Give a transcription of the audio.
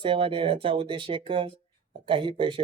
सेवा देण्याचा उद्देश एकच, काही पैसे.